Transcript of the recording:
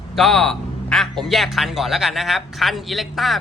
ก็อ่ะผมแยกคันก่อนแล้วกันนะครับ คัน Electra.